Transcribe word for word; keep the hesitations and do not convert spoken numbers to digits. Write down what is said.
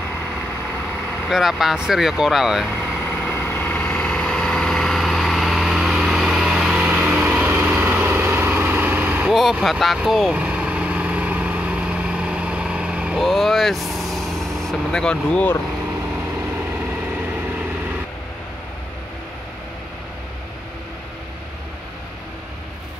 Ora pasir ya koral ya. Wow, batako. Wes, sementing kon dhuwur.